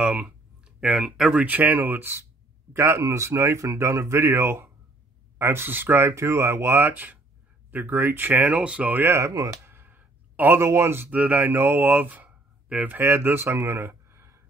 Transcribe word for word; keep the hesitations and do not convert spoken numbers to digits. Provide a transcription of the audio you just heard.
Um, and every channel that's gotten this knife and done a video, I'm subscribed to, I watch. They're great channels. So yeah, I'm gonna, all the ones that I know of that have had this, I'm gonna